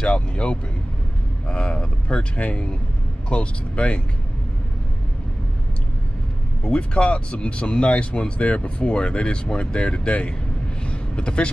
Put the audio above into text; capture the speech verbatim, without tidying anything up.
Out in the open. Uh, the perch hang close to the bank. But we've caught some, some nice ones there before. They just weren't there today. But the fish